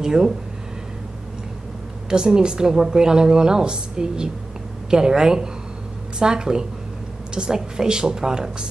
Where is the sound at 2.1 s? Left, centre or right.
Centre.